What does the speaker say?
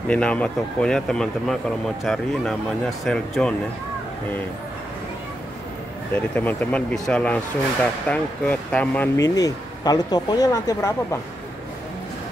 Ini nama tokonya teman-teman kalau mau cari, namanya Seljon ya. Nih. Jadi teman-teman bisa langsung datang ke Taman Mini. Kalau tokonya lantai berapa, Bang?